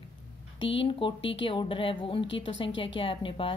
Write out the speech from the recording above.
3 कोटि के ऑर्डर है वो उनकी तो संख्या क्या है अपने पास?